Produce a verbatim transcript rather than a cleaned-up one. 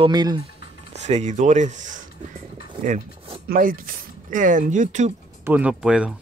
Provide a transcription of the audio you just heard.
Mil seguidores en, my, en YouTube, pues no puedo.